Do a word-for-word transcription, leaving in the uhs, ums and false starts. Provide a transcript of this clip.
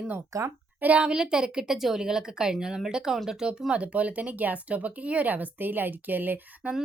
നോക്കാം. രാവിലെ തിരക്കിട്ട ജോലികളൊക്കെ കഴിഞ്ഞാൽ നമ്മുടെ കൗണ്ടർ ടോപ്പും അതുപോലെ തന്നെ ഗ്യാസ് ടോപ്പൊക്കെ ഈ ഒരു അവസ്ഥയിലായിരിക്കുമല്ലേ. നന്നായി.